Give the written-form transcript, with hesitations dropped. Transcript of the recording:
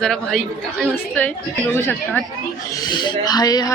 जरा भाई, काय मस्त आहे, बघू शकतात. हाय.